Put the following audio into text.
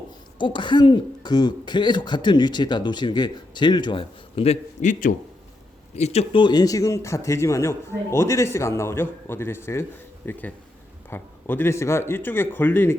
꼭 한 그 계속 같은 위치에다 놓으시는 게 제일 좋아요. 근데 이쪽도 인식은 다 되지만요. 어드레스가 안 나오죠. 어드레스 이렇게 어드레스가 이쪽에 걸리니까.